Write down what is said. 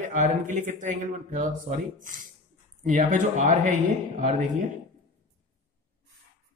RN के लिए कितना एंगल, सॉरी यहाँ पे जो आर है, ये आर देखिए।